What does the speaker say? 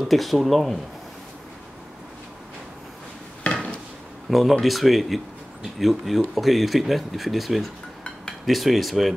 Take so long. No, not this way. You okay? You fit there. You fit this way. This way is where.